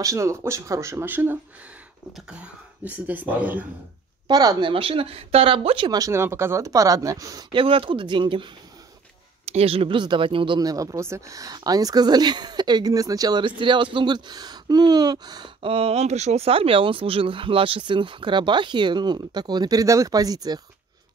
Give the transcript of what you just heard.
Машина, очень хорошая машина. Вот такая. Мерседес, наверное. Парадная машина. Та рабочая машина, я вам показала, это парадная. Я говорю, откуда деньги? Я же люблю задавать неудобные вопросы. Они сказали, Эгне сначала растерялась, потом говорит, ну, он пришел с армии, а он служил, младший сын в Карабахе, ну, такой, на передовых позициях.